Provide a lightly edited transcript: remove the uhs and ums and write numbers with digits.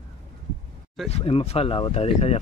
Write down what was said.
एमे फल आवता देखा जा।